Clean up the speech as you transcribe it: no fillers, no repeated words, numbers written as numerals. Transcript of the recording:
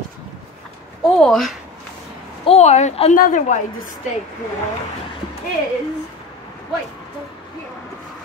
Or another way to stay cool is, wait, here.